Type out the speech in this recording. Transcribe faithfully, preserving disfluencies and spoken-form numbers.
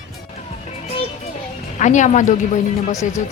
आणि आम्हा दोघी बहिणींना बसायचं होतं.